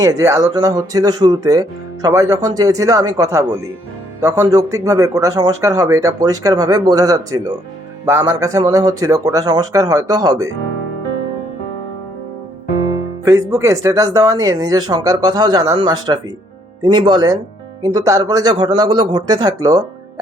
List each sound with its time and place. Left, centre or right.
0.0 s speech: centre
13.2 s speech: centre